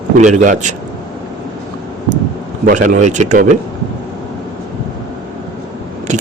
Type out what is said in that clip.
ফুলের গাছ বসানো হয়েছে টবে।